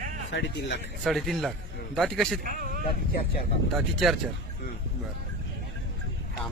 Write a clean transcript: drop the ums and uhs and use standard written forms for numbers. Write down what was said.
3.5 लाख. 3.5 लाख. दाती कशी? दाती चार चार. दाती चार चार. बरं.